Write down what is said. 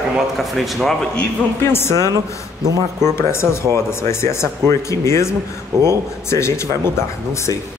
A moto com a frente nova e vamos pensando numa cor para essas rodas. Vai ser essa cor aqui mesmo ou se a gente vai mudar, não sei.